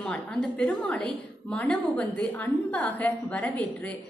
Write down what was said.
அந்த பெருமாளை மனமுவந்து அன்பாக வரவேற்று.